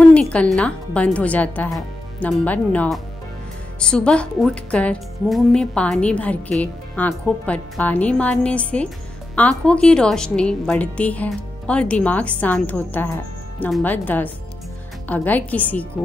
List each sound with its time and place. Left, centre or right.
0.0 s speech: centre